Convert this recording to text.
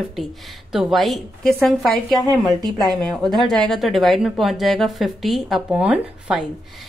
50। तो y के संग 5 क्या है, मल्टीप्लाई में है, उधर जाएगा तो डिवाइड में पहुंच जाएगा 50/5।